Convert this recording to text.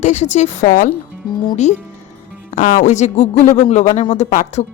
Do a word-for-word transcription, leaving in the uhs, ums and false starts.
এসেছি ফল, মুড়ি, ওই যে গুগ্গুল এবং লোবানের মধ্যে পার্থক্য।